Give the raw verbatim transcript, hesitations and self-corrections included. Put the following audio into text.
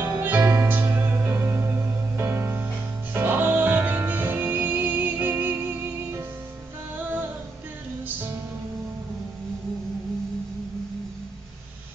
Winter, far beneath the bitter snow.